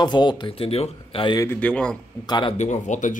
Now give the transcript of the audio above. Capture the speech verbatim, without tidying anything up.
Volta, entendeu? Aí ele deu uma, o cara deu uma volta de